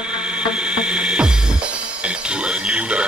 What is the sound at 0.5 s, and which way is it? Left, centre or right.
Music, right.